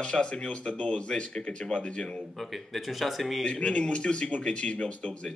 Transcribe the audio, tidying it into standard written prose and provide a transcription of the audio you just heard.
6120, cred că ceva de genul. Ok, deci un 6000. Deci minimul știu sigur că e 5880.